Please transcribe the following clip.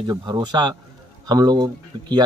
जो भरोसा हम लोगों किया।